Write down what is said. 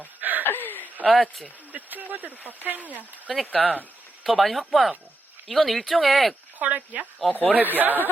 알았지? 내 친구들 오빠 팬이야. 그니까 더 많이 확보하라고. 이건 일종의 거래비야? 어, 거래비야.